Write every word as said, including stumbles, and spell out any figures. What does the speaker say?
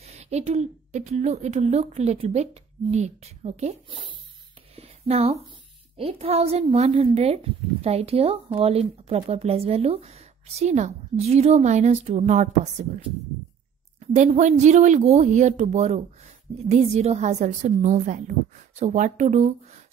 It will it look it will look little bit neat. Okay. Now eight thousand one hundred right here, all in proper place value. See now, zero minus two, not possible. Then when zero will go here to borrow, this zero has also no value. So what to do?